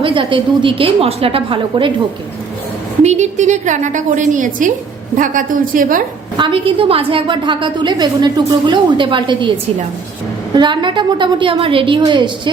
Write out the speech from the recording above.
যাতে দুদিকেই মশলাটা ভালো করে ঢোকে। মিনিট তিনেক রান্নাটা করে নিয়েছি। ঢাকা তুলছি এবার। আমি কিন্তু মাঝে একবার ঢাকা তুলে বেগুনের টুকরোগুলো উল্টে পাল্টে দিয়েছিলাম। রান্নাটা মোটামুটি আমার রেডি হয়ে এসছে।